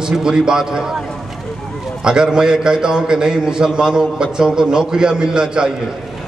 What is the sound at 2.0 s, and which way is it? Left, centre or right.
A man's voice, centre.